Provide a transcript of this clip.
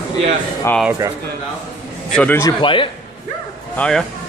Yeah. Oh, okay. So did you play it? Yeah. Oh, yeah.